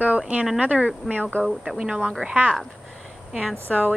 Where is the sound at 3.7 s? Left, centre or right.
Centre.